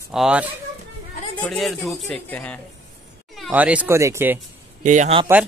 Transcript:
और थोड़ी देर धूप सेकते हैं। और इसको देखिए, ये यहाँ पर।